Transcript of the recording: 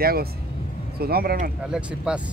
Santiago. ¿Su nombre, hermano? Alexi Paz.